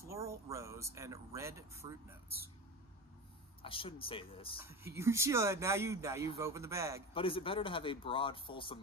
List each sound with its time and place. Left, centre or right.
0.0 s a sound: centre
0.8 s speech: centre
3.6 s speech: centre
4.6 s speech: centre
7.2 s speech: centre